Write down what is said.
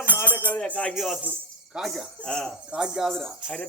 మాట కదా, కాకి కావచ్చు. కాకా? కాకి కాదురా. అరే.